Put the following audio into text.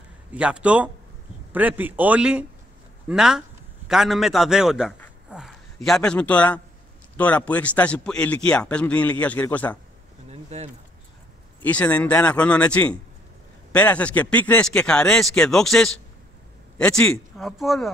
Γι' αυτό πρέπει όλοι να κάνουμε τα δέοντα. Για πες μου τώρα που έχεις φτάσει ηλικία, πες μου την ηλικία σου, κύριε Κώστα. 91. Είσαι 91 χρονών, έτσι. Πέρασες και πίκρες και χαρές και δόξες, έτσι. Απ' όλα.